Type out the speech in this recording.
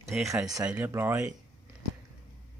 เทไข่ใส่เรียบร้อย